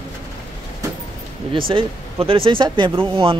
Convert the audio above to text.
Poderia ser em setembro, um ano.